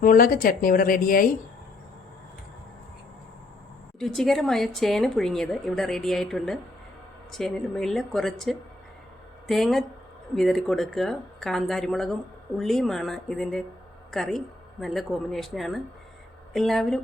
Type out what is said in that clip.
മുളക് ചട്നി ഇവിടെ റെഡിയായി. രുചികരമായ ചേന പുഴുങ്ങിയത് ഇവിടെ റെഡിയായിട്ടുണ്ട്. ചേനയുടെ മുകളിൽ കുറച്ച് തേങ്ങ വിതറി കൊടുക്കുക. കാന്താരിമുളകും ഉള്ളിയുമാണ് ഇതിന്റെ കറി. നല്ല കോമ്പിനേഷനാണ്. എല്ലാവരും.